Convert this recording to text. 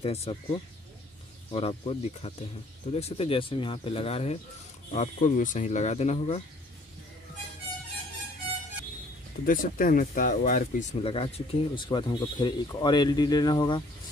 हैं सबको और आपको दिखाते हैं। तो देख सकते हैं जैसे हम यहाँ पे लगा रहे हैं, आपको भी वैसे ही लगा देना होगा। तो देख सकते हैं हमने वायर को इसमें लगा चुके हैं। उसके बाद हमको फिर एक और एलईडी लेना होगा।